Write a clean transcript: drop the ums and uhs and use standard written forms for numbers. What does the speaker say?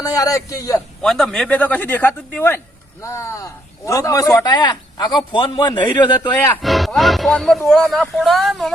નહીં યાર, એક કે યાર. ઓન તો મેં બે તો કશું દેખાતું જ નહીં હોય ને. ના. લોક માં સોટાયા, આખો ફોન માં નહીં રહ્યો છે તો યા. હવે ફોનમાં ડોળા ના ફોડા.